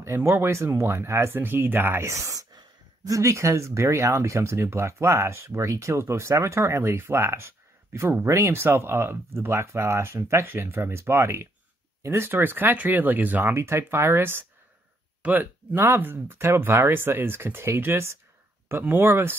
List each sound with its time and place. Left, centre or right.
0.0 s speech: right
10.4 s speech: right
12.3 s speech: right
13.5 s speech: right